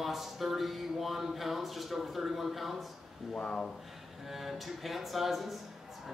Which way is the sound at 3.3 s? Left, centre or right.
Left.